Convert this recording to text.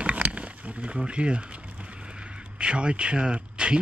What have we got here? Chai Cha tea.